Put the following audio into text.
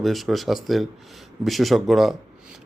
বিশেষ করে স্বাস্থ্যের বিশেষজ্ঞরা।